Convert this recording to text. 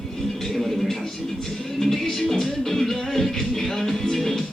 ให้มาดูนะครับ นี้ฉันจะดูแลข้างๆเธอ